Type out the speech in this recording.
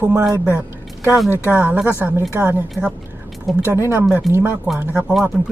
พวงมาลัยแบบ9นาฬิกาแล้วก็3นาฬิกาเนี่ยนะครับผมจะแนะนำแบบนี้มากกว่านะครับ เพราะว่าเ